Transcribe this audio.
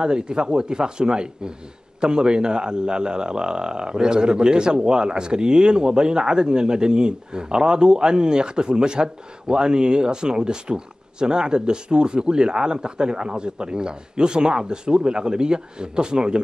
هذا الاتفاق هو اتفاق ثنائي تم بين الجيش العسكريين وبين عدد من المدنيين، أرادوا أن يخطفوا المشهد وأن يصنعوا دستور. صناعة الدستور في كل العالم تختلف عن هذه الطريقة. نعم. يصنع الدستور بالأغلبية، تصنع.